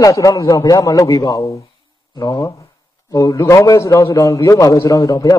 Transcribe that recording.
လာဆုတောင်းလို့ဆိုတော့ဘုရားမလုပ်ပေးပါဘူးနော်။ဟိုလူကောင်းပဲဆုတောင်းဆုတောင်းလူယုတ်မာပဲဆုတောင်းဆုတောင်းဘုရား။